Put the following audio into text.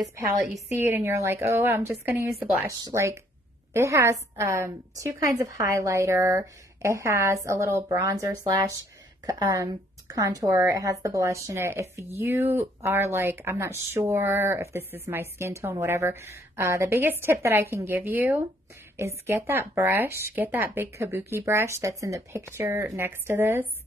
This palette, you see it and you're like, oh, I'm just going to use the blush. Like, it has two kinds of highlighter. It has a little bronzer slash contour. It has the blush in it. If you are like, I'm not sure if this is my skin tone, whatever, the biggest tip that I can give you is get that brush, get that big kabuki brush that's in the picture next to this.